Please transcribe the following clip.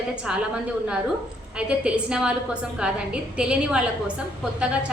అయితే చాలామంది ఉన్నారు. అయితే తెలిసిన వాళ్ళ కోసం కాదండి, తెలియని వాళ్ళ కోసం కొత్తగా.